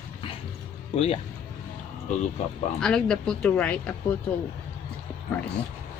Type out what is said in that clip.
Oh yeah. Puto. I like the puto rice, a puto rice.